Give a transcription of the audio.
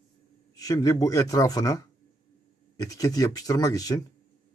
Şimdi bu etrafını etiketi yapıştırmak için.